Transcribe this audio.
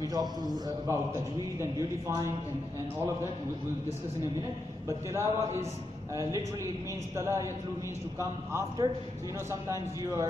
We talked about tajweed and beautifying and all of that. We'll discuss in a minute. But tilawa is literally, it means tala yatlu means to come after. So you know, sometimes you are